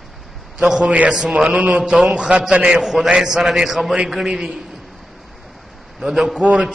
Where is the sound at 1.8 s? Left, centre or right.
Centre.